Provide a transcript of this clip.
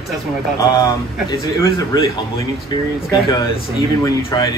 That's what I thought. It was a really humbling experience because even when you try